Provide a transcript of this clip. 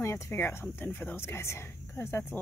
I have to figure out something for those guys because that's a little.